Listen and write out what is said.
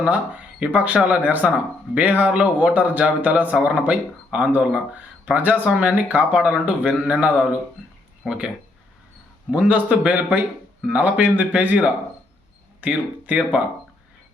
విపక్షాల నిరసన. బీహార్లో ఓటర్ జాబితాల సవరణపై ఆందోళన. ప్రజాస్వామ్యాన్ని కాపాడాలంటూ నినాదాలు. ఓకే. ముందస్తు బెయిల్పై 48 పేజీల తీర్ప.